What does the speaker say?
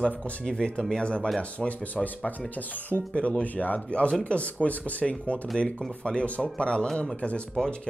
Vai conseguir ver também as avaliações, pessoal. Esse patinete é super elogiado. As únicas coisas que você encontra dele, como eu falei, é só o paralama, que às vezes pode